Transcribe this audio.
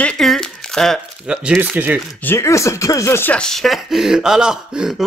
J'ai eu ce que j'ai eu. J'ai eu ce que je cherchais. Alors,